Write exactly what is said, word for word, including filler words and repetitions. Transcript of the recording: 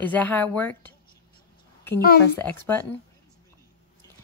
Is that how it worked? Can you press Um, the X button?